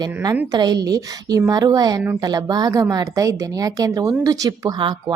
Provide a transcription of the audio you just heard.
ನಂತರ ಇಲ್ಲಿ ಈ ಮರುವಾಯನ್ನು ಉಂಟಲ್ಲ ಭಾಗ ಮಾಡ್ತಾ ಇದ್ದೇನೆ. ಯಾಕೆಂದರೆ ಒಂದು ಚಿಪ್ಪು ಹಾಕುವ.